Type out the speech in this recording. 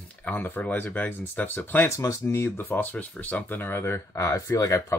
on the fertilizer bags and stuff. So plants must need the phosphorus for something or other. I feel like I probably